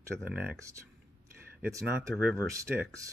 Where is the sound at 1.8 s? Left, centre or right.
Centre.